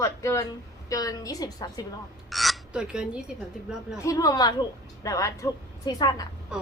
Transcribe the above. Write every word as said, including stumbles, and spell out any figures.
ตรวจเกินเกินยี่สิบสามสิบรอบ ตรวจเกินยี่สิบสามสิบรอบแล้ว ที่รวมมาทุกแบบว่าทุกซีซั่นอะ